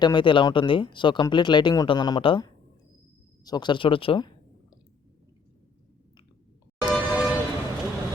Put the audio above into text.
Time అయితే ఇలా ఉంటుంది. So complete lighting ఉంటుంది అనమాట. సో ఒకసారి చూడొచ్చు.